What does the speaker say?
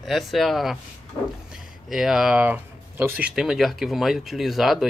Essa é o sistema de arquivo mais utilizado.